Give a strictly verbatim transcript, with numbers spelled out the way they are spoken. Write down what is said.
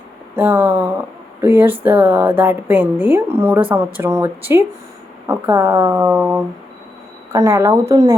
Two years దాటిపోయింది. మూడో సంవత్సరం వచ్చి ఒక ఒక నెల అవుతుంది.